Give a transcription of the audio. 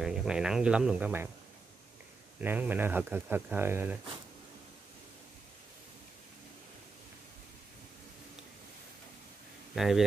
Giấc này nắng dữ lắm luôn các bạn. Nắng mà nó hực hực hực hơi. Này.